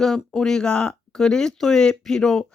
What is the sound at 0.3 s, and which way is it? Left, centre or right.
Speech, centre.